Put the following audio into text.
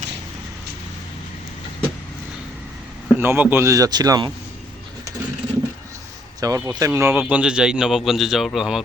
নবাবগঞ্জে যাচ্ছিলাম, যাওয়ার পথে আমি নবাবগঞ্জে যাই। নবাবগঞ্জে যাওয়ার পর আমার